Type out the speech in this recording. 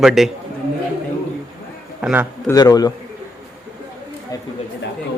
Birthday. ना तुझं रोलो. Happy birthday.